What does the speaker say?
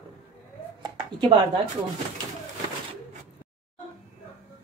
2 bardak un.